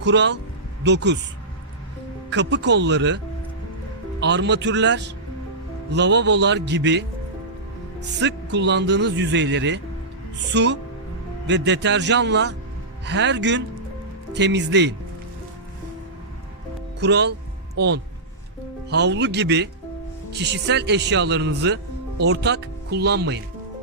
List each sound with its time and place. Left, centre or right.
0.0 s speech: right
2.3 s speech: right
4.2 s speech: right
8.2 s speech: right
17.0 s speech: right